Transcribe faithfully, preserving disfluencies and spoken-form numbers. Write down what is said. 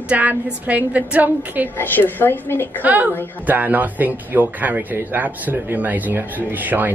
Dan, who's playing the donkey. That's your five minute call, Oh. my Dan, I think your character is absolutely amazing. You absolutely shine.